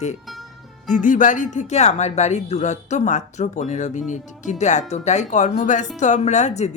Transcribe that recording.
দিদির বাড়ি থেকে আমার বাড়ির দূরত্ব মাত্র 15 মিনিট, কিন্তু এতটাই কর্মব্যস্ত আমরা যে।